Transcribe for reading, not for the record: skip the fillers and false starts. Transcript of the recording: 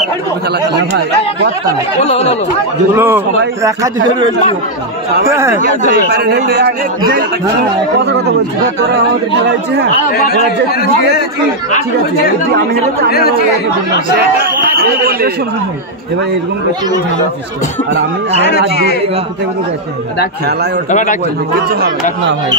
খেলা ভাই করতাম। বলো বলো। কথা কথা বলছি, তোরা আমাদের খেলা হয়েছে, হ্যাঁ, ঠিক আছে, আমি হেরেছি, আমি এবার এরকম করতে ঝামেলা সৃষ্টি, আর আমি কোথায় কোথায় যাচ্ছি। খেলায় ওটা কিছু হবে না ভাই।